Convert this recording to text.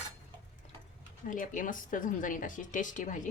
झाली आपली मस्त झणझणीत अशी टेस्टी भाजी.